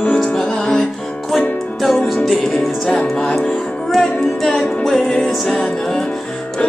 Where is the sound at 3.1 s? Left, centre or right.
Centre.